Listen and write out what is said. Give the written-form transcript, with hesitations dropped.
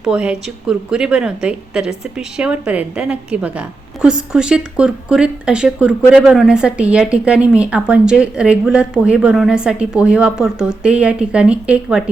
पोह्याची कुरकुरे बनवतोय, तर रेसिपी शेवटपर्यंत नक्की बघा. खुसखुशीत कुरकुरीत असे कुरकुरे बनवण्यासाठी या ठिकाणी मी आपण जे रेग्युलर पोहे बनवण्यासाठी पोहे वापरतो ते या ठिकाणी एक वाटी.